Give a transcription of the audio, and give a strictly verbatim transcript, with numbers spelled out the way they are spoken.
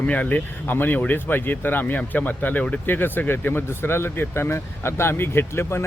कमी आले, आम्हाला एवढेच पाहिजे, तर आम्ही आमच्या मताला एवढे, ते कसं कळते? मग दुसऱ्याला देताना आता आम्ही घेतले पण.